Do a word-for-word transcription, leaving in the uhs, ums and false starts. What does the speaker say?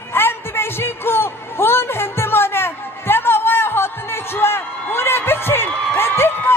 Em dibêjin ku hûn hindimane dema we ya hatinê çûye, hûn ê biçin hindik.